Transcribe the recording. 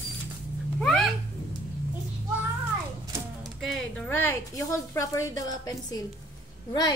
Huh? It's white. Okay, the right. You hold properly the pencil. Right.